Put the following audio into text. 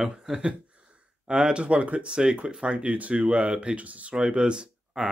I just want to say a quick thank you to Patreon subscribers.